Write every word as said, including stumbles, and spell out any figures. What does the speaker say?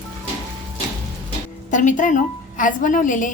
तर मित्रांनो, आज बनवलेले.